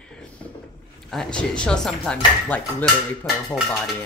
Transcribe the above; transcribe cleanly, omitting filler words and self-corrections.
She'll sometimes, like, literally put her whole body